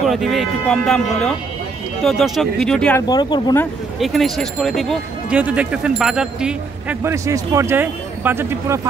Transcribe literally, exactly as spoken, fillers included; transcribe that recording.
করে দিবে, একটু কম দাম হলেও। তো দর্শক, ভিডিওটি আর বড় করব না, এখানে শেষ করে দিব। যেহেতু দেখতেছেন বাজারটি একবারে শেষ পর্যায়ে, বাজারটি পুরো।